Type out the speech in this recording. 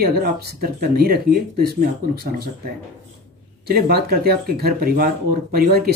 अगर आप सतर्कता नहीं रखेंगे तो इसमें आपको नुकसान हो सकता है। चलिए बात करते हैं आपके घर परिवार और परिवार की।